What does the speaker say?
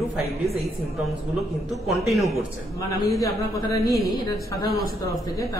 5 days এই symptoms গুলো কিন্তু কন্টিনিউ করছে। মানে আমি যদি আপনার কথাটা নিয়ে নিই, এটা সাধারণ মানুষের তরফ থেকে।